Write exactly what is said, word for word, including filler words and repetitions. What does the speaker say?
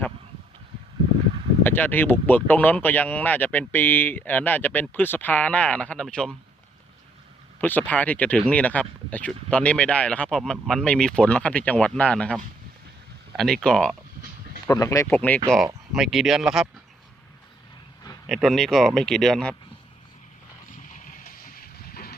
ครับ อาจารย์ที่บุกเบิกตรงนั้นก็ยังน่าจะเป็นปีเอ่อน่าจะเป็นพฤษภาหน้านะครับท่านผู้ชม พฤษภาที่จะถึงนี่นะครับแต่ชุดตอนนี้ไม่ได้แล้วครับเพราะมันมันไม่มีฝนแล้วครับที่จังหวัดน่านนะครับ อันนี้ก็ ต้นเล็กๆพวกนี้ก็ไม่กี่เดือนแล้วครับ ไอ้ต้นนี้ก็ไม่กี่เดือนครับ